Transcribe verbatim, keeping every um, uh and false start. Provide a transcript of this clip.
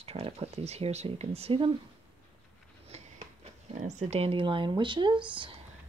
Try to put these here so you can see them. That's the Dandelion Wishes.